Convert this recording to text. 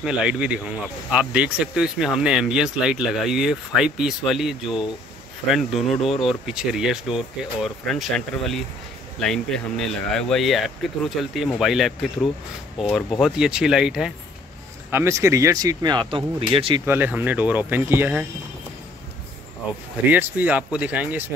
मैं लाइट भी दिखाऊंगा आपको। आप देख सकते हो इसमें हमने एम्बियंस लाइट लगाई हुई है 5 पीस वाली, जो फ्रंट दोनों डोर और पीछे रियर डोर के और फ्रंट सेंटर वाली लाइन पे हमने लगाया हुआ है। ये ऐप के थ्रू चलती है, मोबाइल ऐप के थ्रू, और बहुत ही अच्छी लाइट है। अब मैं इसके रियर सीट में आता हूँ। रियर सीट वाले हमने डोर ओपन किया है और रियर्स भी आपको दिखाएंगे। इसमें।